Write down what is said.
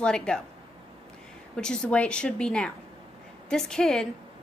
Let it go. Which is the way it should be now. This kid.